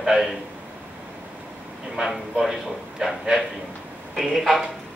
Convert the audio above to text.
ใจ ที่มันบริสุทธิ์อย่างแท้จริง ปีนี้ครับ